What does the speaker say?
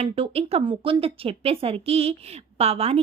అంటూ ఇంకా ముకుంద చెప్పేసరికి భవాని.